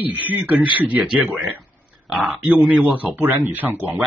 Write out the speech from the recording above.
必须跟世界接轨啊，universal，不然你上广外。